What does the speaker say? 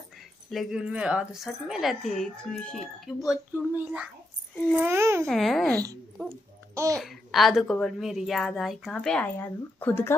लेकिन मेरा आदू सच में रहती है इतनी सी कि बच्चों मेला। आदू को बोल मेरी याद आई, कहाँ पे आई आदू? खुद का।